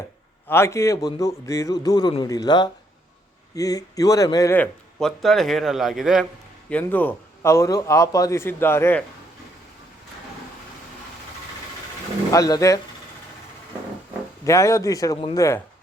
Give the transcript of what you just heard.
ಆಕೆಯೇ ಬಂದು ದೂರು ನೀಡಿಲ್ಲ, ಇವರ ಮೇಲೆ ಒತ್ತಡ ಹೇರಲಾಗಿದೆ ಎಂದು ಅವರು ಆಪಾದಿಸಿದ್ದಾರೆ. ಅಲ್ಲದೆ ನ್ಯಾಯಾಧೀಶರ ಮುಂದೆ.